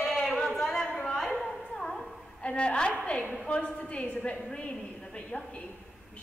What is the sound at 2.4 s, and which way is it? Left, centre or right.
A woman's voice, left.